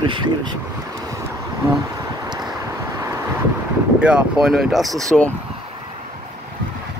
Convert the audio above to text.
Schwierig. Ja, Freunde, das ist so.